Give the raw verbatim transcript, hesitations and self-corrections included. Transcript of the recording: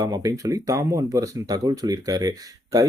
அப்படின்னு சொல்லி தாமோ அன்பரசன் தகவல் சொல்லியிருக்காரு.